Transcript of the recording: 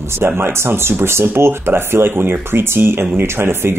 That might sound super simple, but I feel like when you're pre-T and when you're trying to figure